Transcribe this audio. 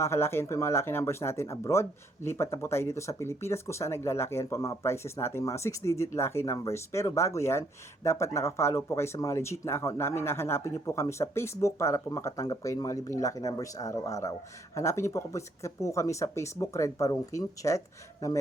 Mga kalakihan po yung mga lucky numbers natin abroad. Lipat na po tayo dito sa Pilipinas kung saan naglalakihan po ang mga prices natin, mga 6-digit lucky numbers. Pero bago yan, dapat naka-follow po kayo sa mga legit na account namin. Nahanapin niyo po kami sa Facebook para po makatanggap kayo ng mga libreng lucky numbers araw-araw. Hanapin niyo po kami sa Facebook, Red Parunquin, check na.